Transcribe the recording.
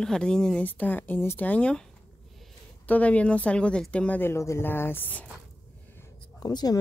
El jardín en este año. Todavía no salgo del tema de lo de las, ¿cómo se llama?